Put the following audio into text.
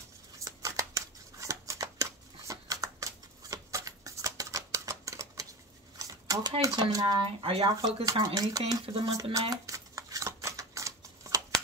Okay, Gemini, are y'all focused on anything for the month of May?